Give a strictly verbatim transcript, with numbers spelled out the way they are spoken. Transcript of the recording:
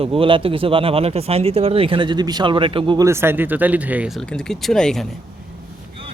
Google এত কিছু বানায়, ভালো একটা সাইন দিতে পারতো। এখানে যদি বিশাল বড় একটা গুগলের সাইন দিত তাহলে হয়ে গেছিলো, কিন্তু কিচ্ছু নাই এখানে।